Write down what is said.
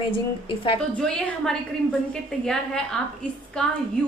Amazing effect. तो जो ये हमारी क्रीम बनके तैयार है, आप इसका यूज।